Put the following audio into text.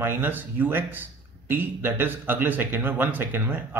Minus ux t, that is अगले second में 1 second में।